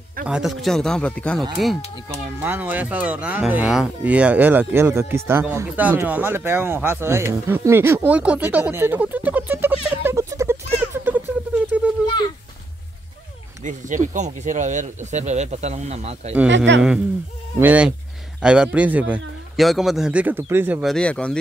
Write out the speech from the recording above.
Ah, está escuchando que estaban platicando aquí. Y como mano ya está adornando. Ajá, y él aquí está. Como aquí estaba mi mamá, le pegaba un ojazo a ella. Uy, cosita, cosita, cosita, cosita, cosita, cosita, cosita, cosita, cosita. Dice Chepi, ¿cómo quisiera ver ser bebé para estar en una hamaca? Miren, ahí va el príncipe. Ya ve cómo te sentís que tu príncipe día con día.